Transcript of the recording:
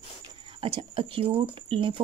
अच्छा, अक्यूट।